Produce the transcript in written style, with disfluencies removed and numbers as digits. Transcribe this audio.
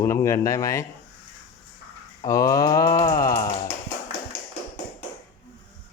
น้ำเงินได้ไหม เออ